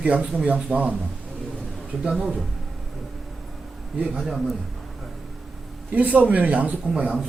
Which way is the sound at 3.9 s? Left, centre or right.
Right.